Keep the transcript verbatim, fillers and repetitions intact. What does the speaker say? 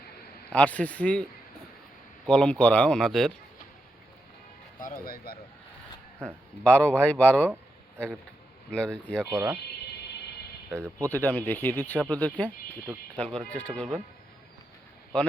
RCC কলম করা ওনাদের। বারো বাই বারো। হ্যাঁ, বারো ভাই বারো এক পিলার ইয়া করা। এই যে প্রতিটা আমি দেখিয়ে দিচ্ছি আপনাদেরকে, একটু খেয়াল করার চেষ্টা করবেন। অনেক।